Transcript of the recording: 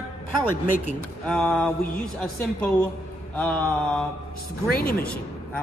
Pallet making, we use a simple screening machine.